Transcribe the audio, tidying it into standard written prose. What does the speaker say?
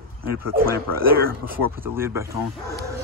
I need to put a clamp right there before I put the lid back on.